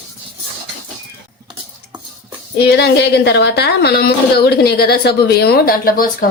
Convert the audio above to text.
ఈ విధంగా వేగిన తర్వాత మనం ముందుగా ఉడికినాయి కదా సబ్బు బియ్యము, దాంట్లో పోసుకోవాలి.